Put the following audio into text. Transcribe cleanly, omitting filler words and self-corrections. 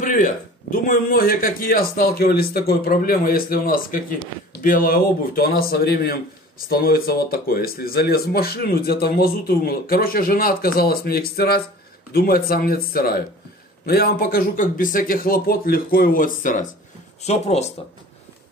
Привет! Думаю, многие, как и я, сталкивались с такой проблемой. Если у нас белая обувь, то она со временем становится вот такой. Если залез в машину, где-то в мазут, короче, жена отказалась мне их стирать, думает, сам не отстираю. Но я вам покажу, как без всяких хлопот легко его отстирать. Все просто.